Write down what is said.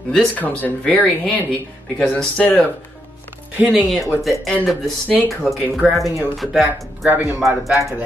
This comes in very handy because instead of pinning it with the end of the snake hook and grabbing it with the back, grabbing him by the back of the